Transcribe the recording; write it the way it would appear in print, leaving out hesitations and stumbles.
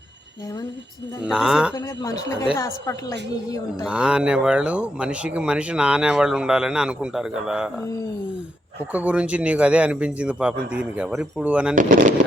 ఏమనిపించింది అంటే చెప్పాను కదా, మనుషులకైతే హాస్పిటల్ అయ్యి ఇవి ఉంటాయి. నా అనేవాళ్ళు మనిషికి మనిషి నా అనేవాళ్ళు ఉండాలని అనుకుంటారు కదా. కుక్క గురించి నీకు అదే అనిపించింది, పాపం దీనికి ఎవరిప్పుడు అని అనిపించింది.